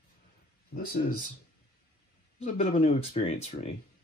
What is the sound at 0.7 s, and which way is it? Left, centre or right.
Speech, left.